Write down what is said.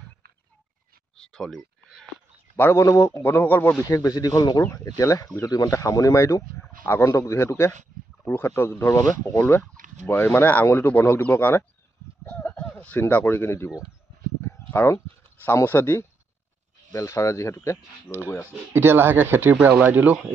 স্থলী। বাৰু বন্ধুসকল, বৰ বিশেষ বেছি দীঘল নকৰোঁ, এতিয়ালৈ ভিডিঅ'টো ইমানতে সামৰণি মাৰি দিওঁ। আগন্তুক যিহেতুকে কুৰুক্ষেত্ৰ যুদ্ধৰ বাবে সকলোৱে মানে আঙুলিটো বন্ধক দিবৰ কাৰণে চিন্তা কৰি কিনি দিব, কাৰণ চামুচেদি বেলচাৰে যিহেতুকে লৈ গৈ আছে। এতিয়া লাহেকৈ খেতিৰ পৰা ওলাই দিলোঁ।